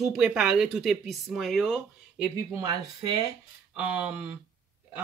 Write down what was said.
Tou prepare tout epis mwen yo, epi pou m al fè.